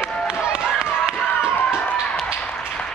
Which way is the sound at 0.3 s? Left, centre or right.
Right.